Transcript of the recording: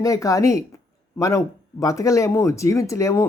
కానీ మనం బతకలేము, జీవించలేము.